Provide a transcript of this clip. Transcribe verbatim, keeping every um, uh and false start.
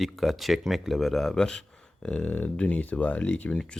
Dikkat çekmekle beraber e, dün itibariyle iki bin üç yüz.